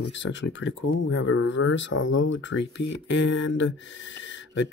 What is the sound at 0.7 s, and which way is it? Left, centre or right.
Speech, left.